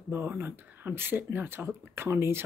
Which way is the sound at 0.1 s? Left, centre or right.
Right.